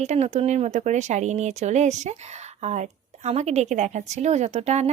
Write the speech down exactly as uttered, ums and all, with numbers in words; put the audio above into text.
নতুনের মতো করে সারিয়ে নিয়ে চলে এসে আর আমাকে ডেকে দেখাচ্ছিল। ও যতটা না।